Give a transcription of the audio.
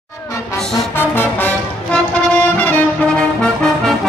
(no speech)